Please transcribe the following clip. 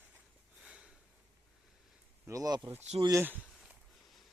Бджола працює.